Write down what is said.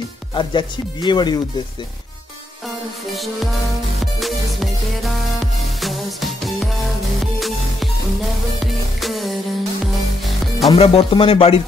আর যাচ্ছি বিয়ে বাড়ির উদ্দেশ্যে। Artificial love, we just make it up, 'cause reality will never be good enough. আমরা বর্তমানে বাড়ির